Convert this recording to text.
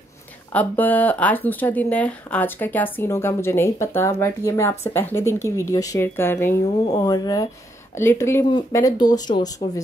अब आज दूसरा दिन है, आज का क्या सीन होगा मुझे नहीं पता, बट ये मैं आपसे पहले दिन की वीडियो शेयर कर रही हूँ। और लिटरली मैंने दो स्टोर्स को।